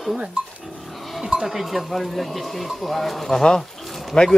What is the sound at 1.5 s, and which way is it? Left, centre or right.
Speech, centre.